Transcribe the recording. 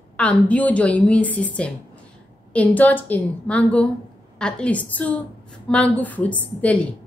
and build your immune system. Indulge in mango, at least 2 mango fruits daily.